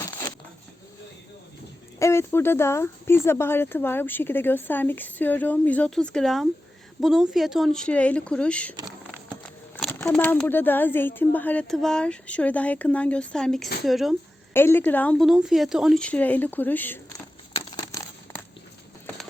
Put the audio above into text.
Evet, burada da pizza baharatı var. Bu şekilde göstermek istiyorum. 130 gram. Bunun fiyatı 13 lira 50 kuruş. Hemen burada da zeytin baharatı var. Şöyle daha yakından göstermek istiyorum. 50 gram. Bunun fiyatı 13 lira 50 kuruş.